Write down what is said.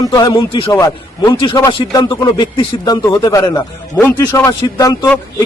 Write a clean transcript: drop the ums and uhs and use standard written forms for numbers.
হয় মন্ত্রিসভার। মন্ত্রিসভার সিদ্ধান্ত কোনো ব্যক্তির সিদ্ধান্ত হতে পারে না। মন্ত্রিসভার সিদ্ধান্ত।